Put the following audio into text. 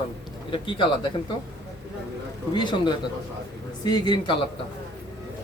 এটা কি কালার দেখেন তো, খুবই সুন্দর একটা সি গ্রিন কালারটা।